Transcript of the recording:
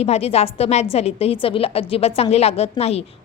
ही भाजी जास्त मॅश झाली तर ही चवीला अजिबात चांगली लागत नाही.